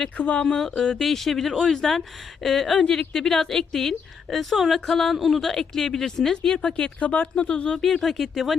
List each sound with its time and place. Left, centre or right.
0.2 s speech: left
0.4 s a woman's voice: centre; by 7.4 s left
7.4 s speech: left
8.0 s speech: centre